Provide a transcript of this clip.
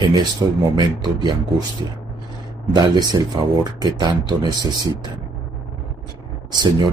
En estos momentos de angustia. Dales el favor que tanto necesitan. Señor.